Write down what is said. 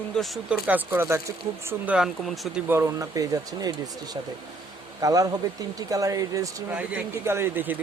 সুন্দর সুতোর কাজ করা থাকছে, খুব সুন্দর আনকমন সুতি বড় ওড়না পেয়ে যাচ্ছেন এই ড্রেসটির সাথে। কালার হবে তিনটি কালার এই ড্রেসটির মধ্যে, তিনটি কালারই দেখিয়ে দিব।